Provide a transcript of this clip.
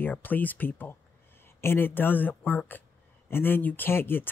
Or please people. And it doesn't work. And then you can't get